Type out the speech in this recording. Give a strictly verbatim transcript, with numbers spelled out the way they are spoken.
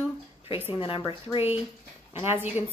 Tracing the number three, and as you can